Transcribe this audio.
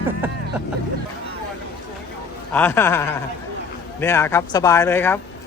เนี่ยครับสบายเลยครับ